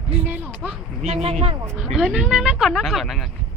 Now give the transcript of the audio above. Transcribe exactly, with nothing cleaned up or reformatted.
ยังไงหรอปะ นี่นี่ นั่งนั่ง เออนั่งนั่งนั่งก่อนนั่ง นั่ง ก่อน ก่อนนั่งก่อน